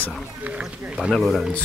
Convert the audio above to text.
Pane Lorenz.